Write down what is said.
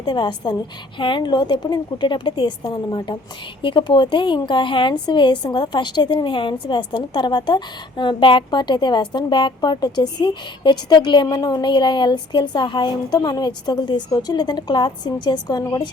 అయితే వేస్తాను. హ్యాండ్ లోతు ఎప్పుడు నేను కుట్టేటప్పుడే తీస్తాను అనమాట. ఇకపోతే ఇంకా హ్యాండ్స్ వేసాం కదా, ఫస్ట్ అయితే నేను హ్యాండ్స్ వేస్తాను, తర్వాత బ్యాక్ పార్ట్ అయితే వేస్తాను. బ్యాక్ పార్ట్ వచ్చేసి హెచ్చు తగ్గులు ఏమన్నా ఉన్నాయి ఇలా ఎల్ స్కేల్ సహాయంతో మనం హెచ్చు తగ్గులు తీసుకోవచ్చు, లేదంటే క్లాత్ సింక్ చేసుకొని కూడా.